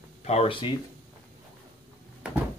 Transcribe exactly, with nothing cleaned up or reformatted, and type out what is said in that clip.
Power seat.